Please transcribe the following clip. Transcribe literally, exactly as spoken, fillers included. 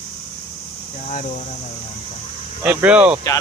क्या रो रहा भाई यहाँ का। Hey bro.